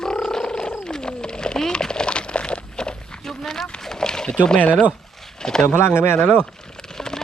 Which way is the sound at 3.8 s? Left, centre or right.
Left.